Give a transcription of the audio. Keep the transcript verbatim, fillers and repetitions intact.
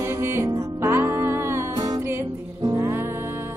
Na pátria eterna.